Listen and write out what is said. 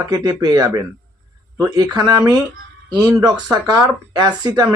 মার্কেটে পেয়ে যাবেন। তো এখানে আমি ইনডক্সাকার্ব।